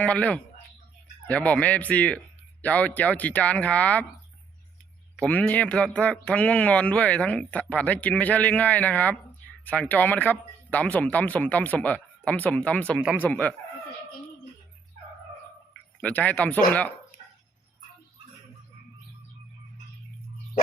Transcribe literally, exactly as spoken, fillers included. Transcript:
วันเร็ว อย่าบอกแม่ FC จะเอาจะเอากี่จานครับ ผมเนี่ยทั้งทั้งง่วงนอนด้วยทั้งผัดให้กินไม่ใช่เรื่องง่ายนะครับ สั่งจองมันครับตำสมตำสมตำสมเออตำสมตำสมตำสมเออ เดี๋ยวจะให้ตำส้มแล้ว